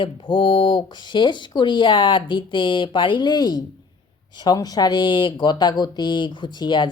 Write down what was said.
ভোগ শেষ করিয়া দিতে পারিলেই সংসারে গতাগতি ঘুচিয়া।